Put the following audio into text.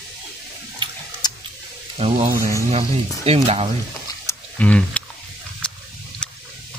Ô này ngâm đi, em đào đi. Ừ.